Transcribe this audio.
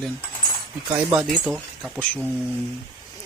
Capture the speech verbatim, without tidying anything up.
Then, may kaiba dito. Tapos yung.